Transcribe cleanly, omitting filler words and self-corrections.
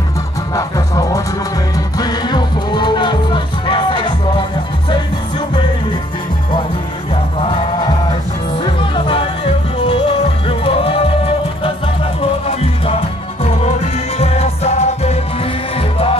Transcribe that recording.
Na festa onde o bem triunfou. Essa história sem início, meio e fim. Olhe me abaixo. Segura, vai, eu vou dançar pra toda a vida, colorir essa avenida.